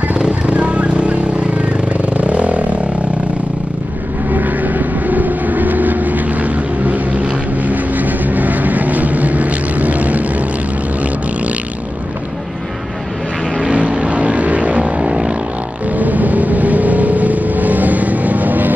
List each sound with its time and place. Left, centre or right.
0.1 s vehicle: right
4.3 s vehicle: right
13.6 s vehicle: right
15.9 s vehicle: right